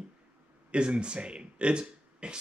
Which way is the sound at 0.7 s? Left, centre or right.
Right.